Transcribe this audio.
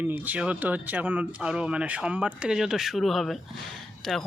যেহেতু হচ্ছে এখন আরও মানে সোমবার থেকে যেহেতু শুরু হবে, তো এখন।